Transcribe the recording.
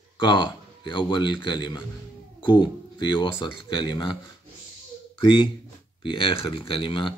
كا في أول الكلمة، كو في وسط الكلمة، قي في آخر الكلمة.